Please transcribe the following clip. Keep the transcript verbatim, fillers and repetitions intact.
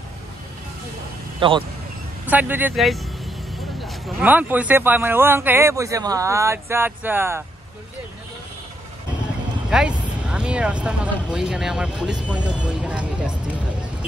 তহঁত চাইড বিদেশ গাইজ, ইমান পইচা পায় মানে অ আংকে পইচা। আচ্ছা আচ্ছা। গাইজ, আমি ৰাস্তাৰ মাজত বহি কেনে, আমাৰ পুলিচ পইণ্টত বহি কেনে আমি এতিয়া ষ্টিং খাই।